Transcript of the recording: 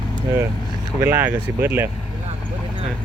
เออ เวลาก็สิเบิดแล้ว เวลาก็เบิดแล้วนะ